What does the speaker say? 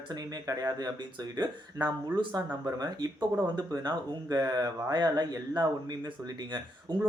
பிரச்சனையுமே கிடையாது அப்படின்னு சொல்லிட்டு நான் முழுசா நம்புறேன். இப்போ கூட வந்து பார்த்தீங்கன்னா, உங்க வாயால எல்லா உண்மையுமே சொல்லிட்டீங்க. உங்களோட.